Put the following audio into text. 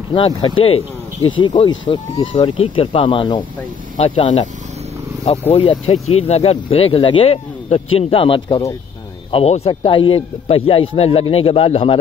घटना घटे, इसी को ईश्वर की कृपा मानो। अचानक और कोई अच्छे चीज में अगर ब्रेक लगे तो चिंता मत करो। अब हो सकता है ये पहिया इसमें लगने के बाद हमारा।